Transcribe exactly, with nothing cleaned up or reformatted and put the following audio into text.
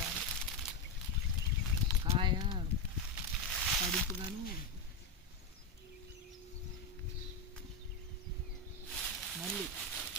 కాయ పడుపుగాను మళ్ళీ.